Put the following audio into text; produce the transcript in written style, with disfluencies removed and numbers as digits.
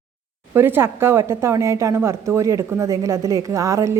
ഒരു ചക്ക ഒറ്റത്തവണയായിട്ടാണ് വറുത്ത് കോരി എടുക്കുന്നതെങ്കിൽ അതിലേക്ക് 6 അല്ലി.